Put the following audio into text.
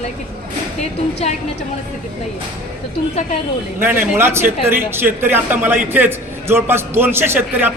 की ते तुमच्या ऐकण्याच्या मनस्थितीत नाही, तर तुमचा काय रोल आहे? नाही, मुळात शेतकरी आता मला इथेच जवळपास 200 शेतकरी.